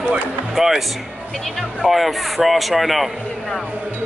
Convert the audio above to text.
Guys, I am fresh right now.